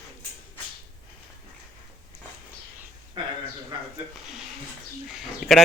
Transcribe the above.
ఇక్కడ.